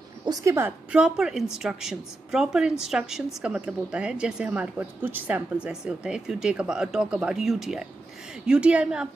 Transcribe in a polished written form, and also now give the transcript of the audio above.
उसके बाद proper instructions. Proper instructions का मतलब होता है, जैसे हमारे पास कुछ सैम्पल्स ऐसे होते हैं, if you talk about UTI, UTI में आपको।